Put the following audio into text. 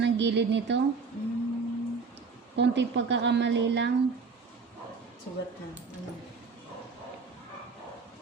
Ng gilid nito. Konti pagkakamali lang. Sugat na. Ano?